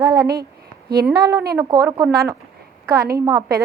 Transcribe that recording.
జరగాలని ఎన్నాళ్ళు నేను కోరుకున్నాను. కానీ మా పెద.